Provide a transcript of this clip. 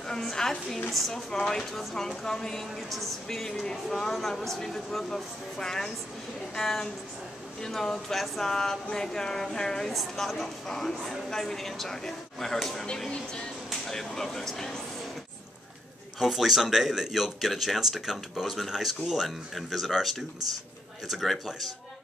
I think so far it was homecoming. It was really, really fun. I was with a group of friends and, you know, dress up, make our hair. It's a lot of fun and I really enjoyed it. My host family, I love those people. Hopefully someday that you'll get a chance to come to Bozeman High School and visit our students. It's a great place.